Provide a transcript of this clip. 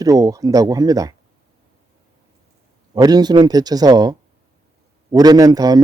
치료한다고 합니다. 어린 순은 데쳐서 우려낸 다음에.